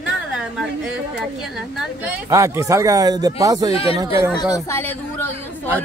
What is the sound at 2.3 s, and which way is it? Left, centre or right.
Speech, centre.